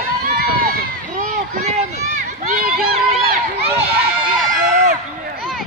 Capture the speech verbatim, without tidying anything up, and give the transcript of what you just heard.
Бруклин! Нигеры наши! Бруклин!